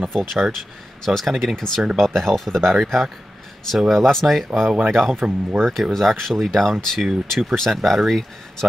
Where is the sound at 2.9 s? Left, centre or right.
Centre.